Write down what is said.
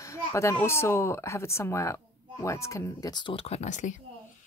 but then also have it somewhere where it can get stored quite nicely.